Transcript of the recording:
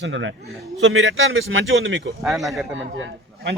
ఉంటున్నాయి. సో మీరు ఎట్లా అనిపిస్తుంది? మంచిగా ఉంది మీకు? నాకైతే మంచిగా అనిపిస్తుంది.